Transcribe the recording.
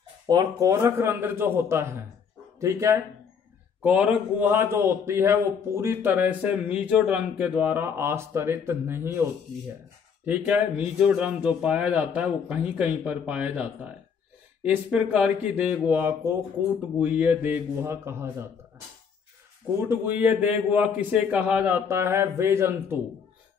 और कोरक रंध्र जो होता है, ठीक है, कोरक गुहा जो होती है वो पूरी तरह से मीजोडर्म के द्वारा आस्तरित नहीं होती है। ठीक है, मीजोडर्म जो पाया जाता है वो कहीं कहीं पर पाया जाता है। इस प्रकार की देह गुहा को कूटगुह्य देह गुहा कहा जाता है। कूटगुह्य देह गुहा किसे कहा जाता है? वे जंतु।